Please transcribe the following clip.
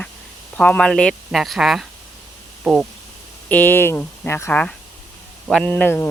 เพาะเมล็ดนะคะ ปลูก เองนะคะ วันหนึ่ง